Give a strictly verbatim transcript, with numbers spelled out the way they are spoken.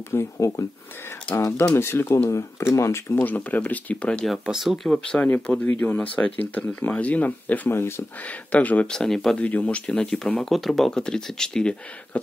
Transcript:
Окунь. Данные силиконовые приманочки можно приобрести, пройдя по ссылке в описании под видео на сайте интернет-магазина F-Magazine. Также в описании под видео можете найти промокод рыбалка тридцать четыре,